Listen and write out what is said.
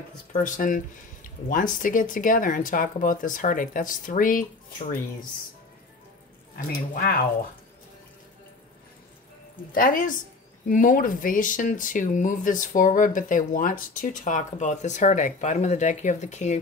This person wants to get together and talk about this heartache. That's 3 threes. I mean, wow. That is motivation to move this forward, but they want to talk about this heartache. Bottom of the deck, you have the